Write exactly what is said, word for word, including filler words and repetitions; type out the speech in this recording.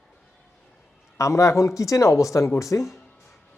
আমরা এখন কিচেনে অবস্থান করছি।